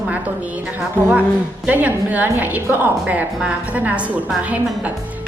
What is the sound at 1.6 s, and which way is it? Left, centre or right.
A woman's voice, centre.